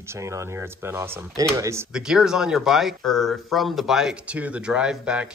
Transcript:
Chain on here. It's been awesome. Anyways, the gears on your bike, or from the bike to the drive back